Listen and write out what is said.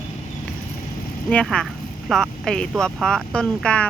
เนี่ยค่ะ เพาะไอตัวเพาะต้นกล้า